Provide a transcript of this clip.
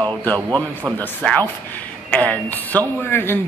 The Woman from the South, and somewhere in